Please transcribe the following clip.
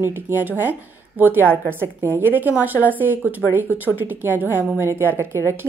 टिक्कियाँ जो हैं वो तैयार कर सकते हैं। ये देखिए माशाल्लाह से कुछ बड़ी कुछ छोटी टिक्कियाँ जो हैं वो मैंने तैयार करके रख ली।